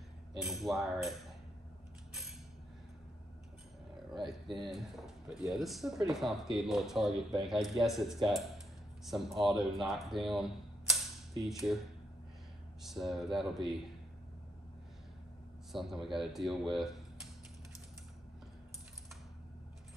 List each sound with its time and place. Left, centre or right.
0.4 s speech: centre
4.6 s speech: centre
12.8 s speech: centre
15.7 s speech: centre